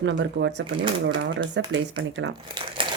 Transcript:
நம்பருக்கு வாட்ஸ்அப் பண்ணி உங்களோட ஆர்டர்ஸை ப்ளேஸ் பண்ணிக்கலாம்.